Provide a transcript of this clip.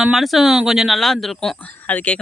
மனசும் கொஞ்சம் நல்லா இருந்திருக்கும். அது கேட்க.